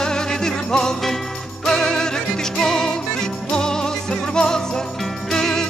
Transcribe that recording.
E de removem, para que te escondes, moça formosa?